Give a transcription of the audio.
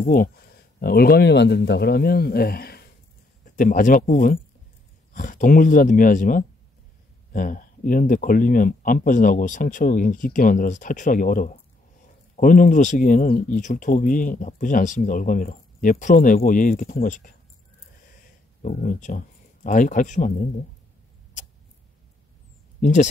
올가미를 만든다 그러면 그때 마지막 부분, 동물들한테 미안하지만 이런 데 걸리면 안 빠져나오고 상처가 굉장히 깊게 만들어서 탈출하기 어려워요. 그런 용도로 쓰기에는 이 줄톱이 나쁘지 않습니다. 올가미로 얘 풀어내고 얘 이렇게 통과시켜. 이 부분 있죠. 아, 이거 가르쳐주면 안 되는데. 이제.